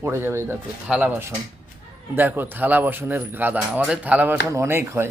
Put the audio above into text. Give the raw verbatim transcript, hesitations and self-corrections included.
পড়ে যাবে। এই দেখো থালা বাসন, দেখো থালা বাসনের গাদা। আমাদের থালা বাসন অনেক হয়।